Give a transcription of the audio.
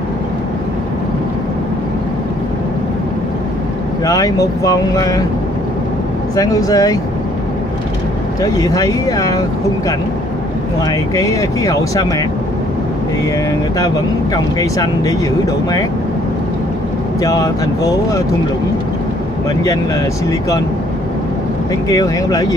Rồi một vòng San Jose cho vị thấy khung cảnh ngoài cái khí hậu sa mạc thì người ta vẫn trồng cây xanh để giữ độ mát cho thành phố thung lũng mệnh danh là Silicon. Thank you, hẹn gặp lại quý vị.